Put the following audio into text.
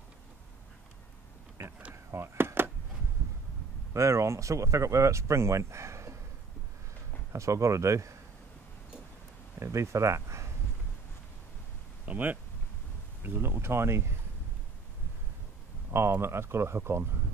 Yeah, right. They're on. I still got to figure out where that spring went. That's what I've got to do. It'll be for that. Somewhere. There's a little tiny arm that's got a hook on.